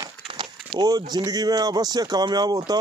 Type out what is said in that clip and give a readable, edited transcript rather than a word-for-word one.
वो ज़िंदगी में अवश्य कामयाब होता।